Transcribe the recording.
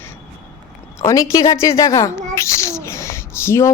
অনেক কি খাচ্ছিস দেখা কি।